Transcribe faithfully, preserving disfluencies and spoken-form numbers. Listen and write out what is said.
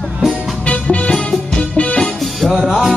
Gerak.